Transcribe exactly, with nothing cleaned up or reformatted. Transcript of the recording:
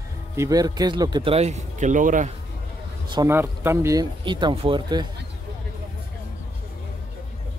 Y ver qué es lo que trae que logra sonar tan bien y tan fuerte.